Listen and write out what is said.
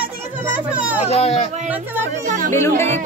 বেলুনটাকে।